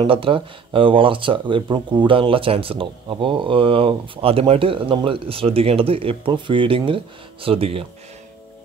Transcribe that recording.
വേണ്ടത്ര വളർച്ച എപ്പോഴും കൂടാനുള്ള ചാൻസ് ഉണ്ടാവും. അപ്പോൾ ആദ്യമായിട്ട് നമ്മൾ ശ്രദ്ധിക്കേണ്ടത് എപ്പോഴും ഫീഡിങ്ങിൽ ശ്രദ്ധിക്കുക.